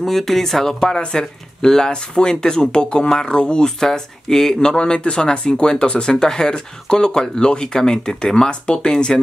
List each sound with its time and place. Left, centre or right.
0.0 s speech: centre
3.8 s speech: centre